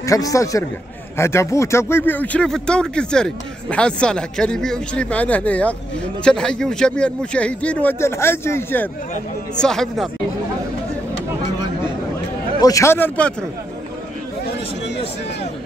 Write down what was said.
1500. هذا بو تبغي يبيع ويشري في التور الكساري. الحاج صالح كان يبيع ويشري معنا هنايا. تنحيوا جميع المشاهدين، وهذا الحاج هشام صاحبنا. وشحال ال patron؟